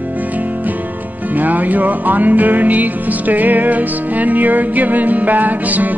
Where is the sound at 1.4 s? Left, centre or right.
Right.